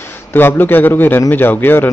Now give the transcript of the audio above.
तो आप लोग क्या करोगे, रन में जाओगे और रन।